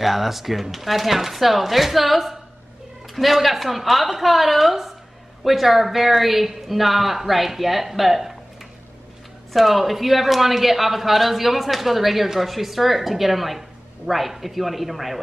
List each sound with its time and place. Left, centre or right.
0.0 s speech: centre
9.5 s speech: centre